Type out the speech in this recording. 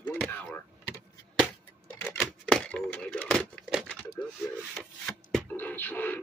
1 hour. Oh my god. I got.